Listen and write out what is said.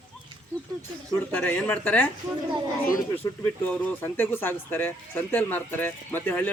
ಸುಡ್ತಾರೆ. ಏನ್ ಮಾಡ್ತಾರೆ? ಸುಟ್ಬಿಟ್ಟು ಅವರು ಸಂತೆಗೂ ಸಾಗಿಸ್ತಾರೆ, ಸಂತೆಯಲ್ಲಿ ಮಾರ್ತಾರೆ. ಮತ್ತೆ ಹಳ್ಳಿ.